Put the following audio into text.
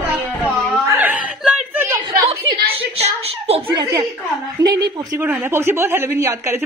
Light Popsy रहते हैं। नहीं, पॉप्सी को उठाना है। पॉप्सी बहुत हैलोवीन याद कर रहे थे।